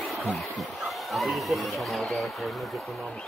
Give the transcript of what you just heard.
Quindi facciamo la gara con il mezzo economico.